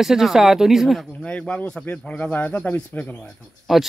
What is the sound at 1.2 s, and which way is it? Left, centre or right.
Speech, centre.